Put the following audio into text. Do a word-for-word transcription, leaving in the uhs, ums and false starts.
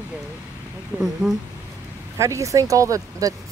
Mm-hmm. How do you think all the, the